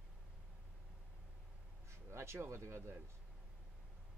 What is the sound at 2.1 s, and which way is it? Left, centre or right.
Speech, right.